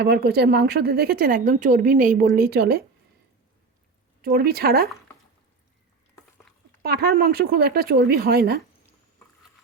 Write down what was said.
ব্যবহার করছি। আর মাংসতে দেখেছেন একদম চর্বি নেই বললেই চলে, চর্বি ছাড়া। পাঁঠার মাংস খুব একটা চর্বি হয় না।